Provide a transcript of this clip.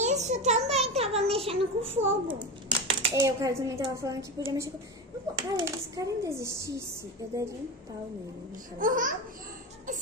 Isso também tava mexendo com fogo. É, o cara também tava falando que podia mexer com... Cara, se esse cara não desistisse, eu daria um pau nele. No cara. Uhum.